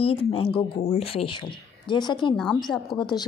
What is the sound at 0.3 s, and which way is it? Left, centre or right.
A woman's voice, left.